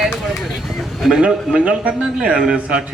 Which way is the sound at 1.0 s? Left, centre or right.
Centre.